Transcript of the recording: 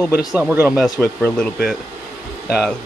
But it's something we're gonna mess with for a little bit.